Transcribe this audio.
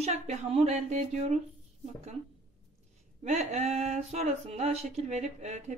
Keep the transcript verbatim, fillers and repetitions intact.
Yumuşak bir hamur elde ediyoruz. Bakın. Ve e, sonrasında şekil verip e,